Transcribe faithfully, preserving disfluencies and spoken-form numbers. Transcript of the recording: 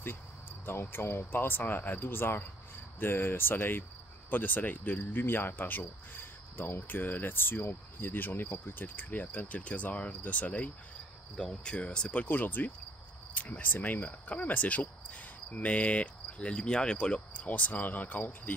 Donc on passe à douze heures de soleil, pas de soleil, de lumière par jour. Donc euh, là-dessus, il y a des journées qu'on peut calculer à peine quelques heures de soleil. Donc euh, c'est pas le cas aujourd'hui. Mais c'est même quand même assez chaud. Mais la lumière est pas là. On se rend compte. Les